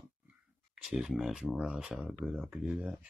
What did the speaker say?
She was mesmerized how good I could do that.